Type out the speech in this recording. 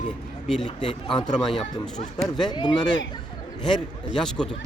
Birlikte antrenman yaptığımız çocuklar ve bunları her yaş